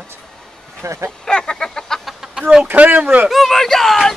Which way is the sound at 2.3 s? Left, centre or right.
Centre.